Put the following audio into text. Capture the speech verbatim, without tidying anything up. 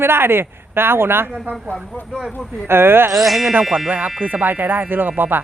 ไม่ได้ดินะครับผมนะ เงินทำขวัญด้วยพูดผิด เออเออให้เงินทำขวัญด้วยครับ คือสบายใจได้ซื้อรถกับป๊อปอะ